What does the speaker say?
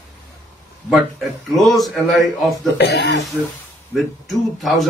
But a close ally of the Prime Minister with 2,000.